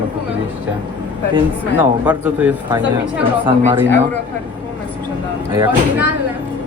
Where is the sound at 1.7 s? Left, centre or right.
Centre.